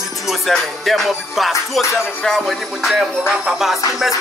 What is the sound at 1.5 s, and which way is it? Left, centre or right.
Music, left.